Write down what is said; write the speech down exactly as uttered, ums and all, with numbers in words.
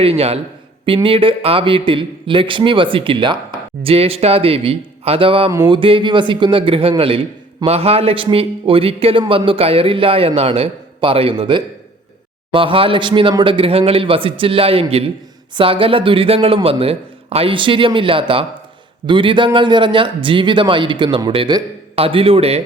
കഴിഞ്ഞാൽ പിന്നീട് ആ വീട്ടിൽ ലക്ഷ്മി വസിക്കില്ല. ജ്യേഷ്ഠാദേവി അഥവാ മൂദേവി വസിക്കുന്ന ഗൃഹങ്ങളിൽ മഹാലക്ഷ്മി ഒരിക്കലും വന്നു കയറില്ല എന്നാണ് പറയുന്നത്. മഹാലക്ഷ്മി നമ്മുടെ ഗൃഹങ്ങളിൽ വസിച്ചില്ല എങ്കിൽ സകല ദുരിതങ്ങളും വന്ന് ഐശ്വര്യമില്ലാത്ത ദുരിതങ്ങൾ നിറഞ്ഞ ജീവിതമായിരിക്കും നമ്മുടേത്. അതിലൂടെ.